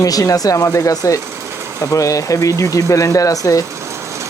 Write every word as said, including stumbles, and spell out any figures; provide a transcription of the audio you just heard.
Machine আছে আমাদের কাছে, তারপরে হেভি ডিউটি ব্লেন্ডার আছে।